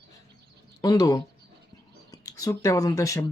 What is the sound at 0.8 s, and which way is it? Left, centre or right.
Speech, centre.